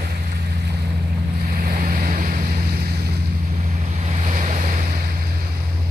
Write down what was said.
(no speech)